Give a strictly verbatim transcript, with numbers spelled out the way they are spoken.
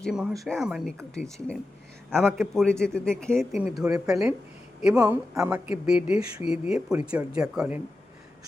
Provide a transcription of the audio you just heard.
মহাশয় আমার নিকটেই ছিলেন। আমাকে পড়ে যেতে দেখে তিনি ধরে ফেলেন এবং আমাকে বেডে শুয়ে দিয়ে পরিচর্যা করেন।